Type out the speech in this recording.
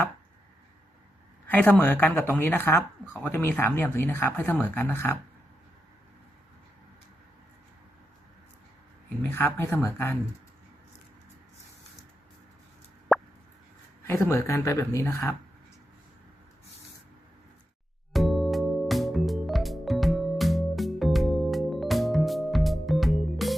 ให้เสมอกันกับตรงนี้นะครับ เขาก็จะมีสามเหลี่ยมตรงนี้นะครับ ให้เสมอกันนะครับ เห็นไหมครับ ให้เสมอกัน ให้เสมอกันไปแบบนี้นะครับ